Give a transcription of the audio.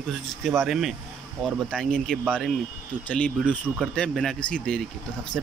कुछ इसके बारे में और बताएंगे इनके बारे में। तो चलिए वीडियो शुरू करते हैं बिना किसी देरी के। तो सबसे